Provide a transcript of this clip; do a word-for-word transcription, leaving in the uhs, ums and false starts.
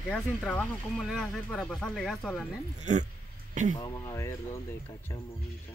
Queda sin trabajo, ¿cómo le vas a hacer para pasarle gasto a la nena? Vamos a ver dónde cachamos un